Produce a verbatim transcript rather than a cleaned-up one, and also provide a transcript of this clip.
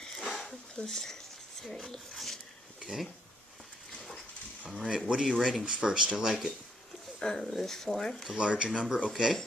Equals three. Okay. All right, what are you writing first? I like it. Um, four. The larger number, okay.